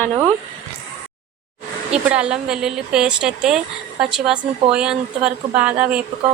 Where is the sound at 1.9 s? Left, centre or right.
Centre.